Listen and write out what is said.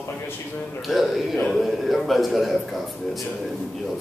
I guess, you said? Or? Yeah, you know, everybody's got to have confidence, and you know,